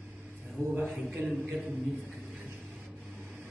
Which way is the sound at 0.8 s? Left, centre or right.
Centre.